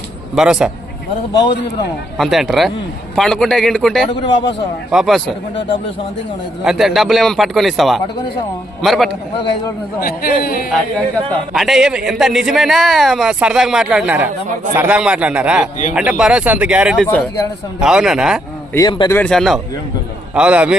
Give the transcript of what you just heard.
భరోసా. భరోసా బాగుంది చెప్పినాము. అంతే అంటారా? పండుకుంటే గిండుకుంటే? పడుకుంటే వాపసు. వాపసు. పడుకుంటే డబ్బులు ఇస్తాం, అంతే, ఇంకా ఉన్నాయి. అంతే, డబ్బులు ఏమైనా పట్టుకొని ఇస్తావా? పట్టుకొని ఇస్తాము. మరి ఒక 5 రోజులు ఇస్తాము. అంటే ఎంత నిజమేనా, సరదాగా మాట్లాడినారా? సరదాగా మాట్లాడినారా? అంటే భరోసా అంత గ్యారెంటీ ఇస్తారు. గ్యారంటీ ఇస్తాం. అవునా? ఏం పెద్ద మనిషి అన్నావు? అవునా?